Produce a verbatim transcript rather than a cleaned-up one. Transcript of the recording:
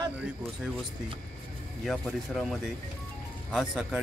नळी गोसाई वस्ती या परिसरामध्ये आज सकाळी.